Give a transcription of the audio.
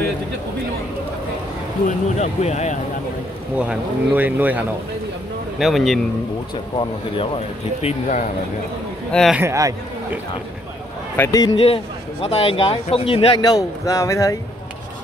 Nuôi nó ở quê hay ở Hà Nội? Mua nuôi Hà Nội. Nếu mà nhìn bố trẻ con thì đéo là thì tin ra là à, anh phải tin chứ. Bắt tay anh gái không nhìn thấy anh đâu ra mới thấy.